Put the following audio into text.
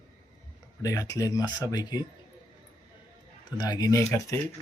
कपडे घातलेत मस्तपैकी. तर दागिने करते.